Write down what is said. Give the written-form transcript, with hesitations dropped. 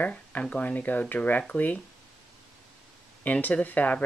I'm going to go directly into the fabric.